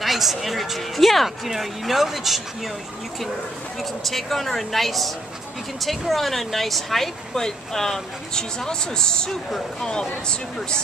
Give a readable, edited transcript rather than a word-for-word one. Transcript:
Nice energy. It's like, you know that she, you can take on her a nice, you can take her on a nice hike, but she's also super calm and super.